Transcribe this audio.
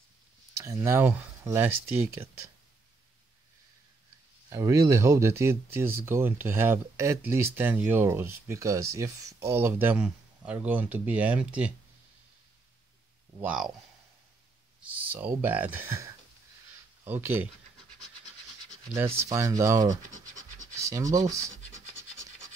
And now last ticket. I really hope that it is going to have at least 10 euros, because if all of them are going to be empty, wow, so bad. Okay, let's find our symbols.